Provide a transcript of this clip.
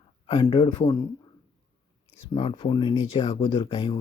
Android phone, smartphone येण्याच्या अगोदर काही.